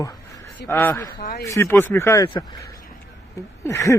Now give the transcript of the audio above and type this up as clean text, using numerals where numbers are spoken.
Всі посміхаються. Всі посміхаються.